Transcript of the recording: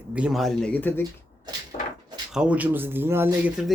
Dilim haline getirdik. Havucumuzu dilim haline getirdik.